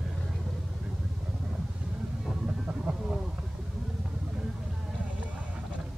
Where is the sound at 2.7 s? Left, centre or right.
Right.